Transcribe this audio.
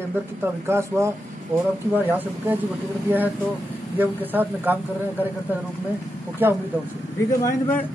अंदर कितना विकास हुआ और अब की बार यहाँ से मुकेश जी को टिकट दिया है तो ये उनके साथ में काम कर रहे हैं कार्यकर्ता के रूप में, तो क्या उम्मीद है उनसे? ठीक है माइंड में।